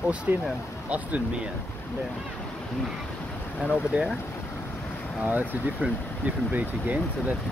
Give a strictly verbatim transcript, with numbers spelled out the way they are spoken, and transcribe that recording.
Austin. Austinmer. Yeah. Mm. And over there? Uh, it's a different different beach again. So that's.